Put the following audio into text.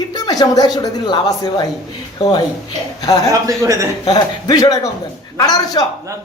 কিপটা মেশার মধ্যে 100 টাকা দিলে লাভ আছে ভাই? ও ভাই। আপনি করে দেন। 200 টাকা কম দেন, 1800।